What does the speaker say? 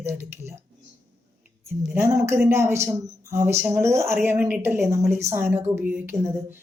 ചെയ്തെടുക്കില്ല. എന്തിനാ നമുക്കിതിന്റെ ആവശ്യം? ആവശ്യങ്ങൾ അറിയാൻ വേണ്ടിയിട്ടല്ലേ നമ്മൾ ഈ സാധനമൊക്കെ ഉപയോഗിക്കുന്നത്.